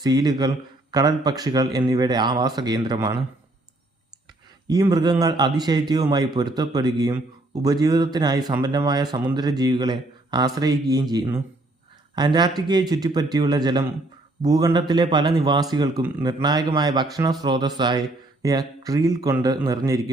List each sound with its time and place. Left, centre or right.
0.0 s speech: centre
4.7 s a man's voice: centre